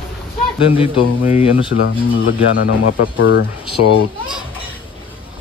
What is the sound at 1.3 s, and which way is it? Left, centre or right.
Speech, centre.